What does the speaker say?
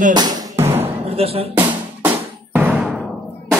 प्रदर्शन।